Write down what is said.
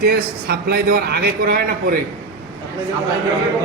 Test supply দেওয়ার আগে করা হয় না পরে?